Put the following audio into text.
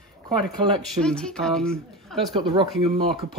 Quite a collection. That's got the Rockingham Marco.